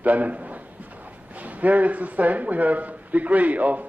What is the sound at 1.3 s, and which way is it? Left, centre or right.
A man's voice, right.